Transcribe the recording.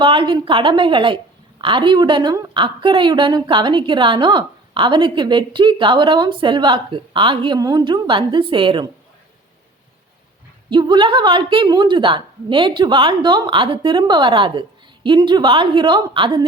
வாழ்வின் கடமைகளை அறிவுடனும் அக்கறையுடனும் கவனிக்கிறானோ அவனுக்கு வெற்றி, கௌரவம், செல்வாக்கு ஆகிய மூன்றும் வந்து சேரும். இவ்வுலக வாழ்க்கை மூன்றுதான். நேற்று வாழ்ந்தோம், அது திரும்ப வராது. இன்று வாழ்கிறோம், அது.